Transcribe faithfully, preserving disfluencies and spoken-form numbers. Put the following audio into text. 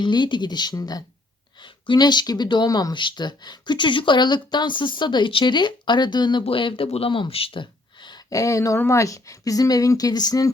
Belliydi gidişinden. Güneş gibi doğmamıştı. Küçücük aralıktan sızsa da içeri, aradığını bu evde bulamamıştı. E normal. Bizim evin kedisinin.